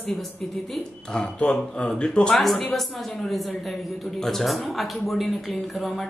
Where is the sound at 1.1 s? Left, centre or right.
Centre.